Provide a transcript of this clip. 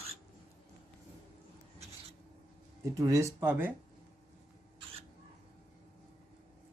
একটু রেস্ট পাবে।